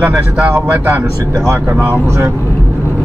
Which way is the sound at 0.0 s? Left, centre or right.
Right.